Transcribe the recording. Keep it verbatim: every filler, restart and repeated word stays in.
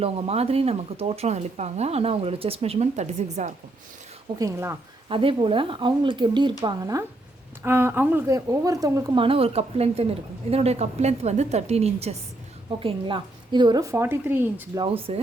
உள்ளவங்க மாதிரி நமக்கு தோற்றம் அளிப்பாங்க. ஆனால் அவங்களோட chest measurement thirty சிக்ஸாக இருக்கும், ஓகேங்களா? அதே போல் அவங்களுக்கு எப்படி இருப்பாங்கன்னா, அவங்களுக்கு ஒவ்வொருத்தவங்களுக்குமான ஒரு கப் லென்த்துன்னு இருக்கும். இதனுடைய கப் லென்த் வந்து தேர்ட்டீன் இன்ச்சஸ், ஓகேங்களா? இது ஒரு forty three inch blouse.